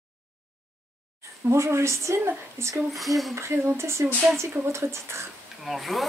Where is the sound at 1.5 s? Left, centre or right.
Right.